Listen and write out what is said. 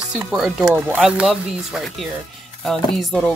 Super adorable. I love these right here. These little